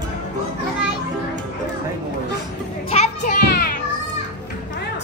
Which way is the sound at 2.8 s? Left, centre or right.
Left.